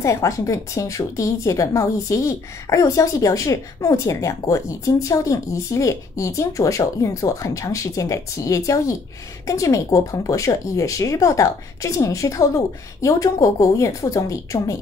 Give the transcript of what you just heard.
在华盛顿签署第一阶段贸易协议，而有消息表示，目前两国已经敲定一系列已经着手运作很长时间的企业交易。根据美国彭博社1月10日报道，知情人士透露，由中国国务院副总理、中美。